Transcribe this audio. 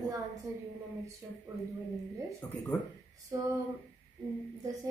Will answer you in a mixture of Urdu and English. Okay, good. So the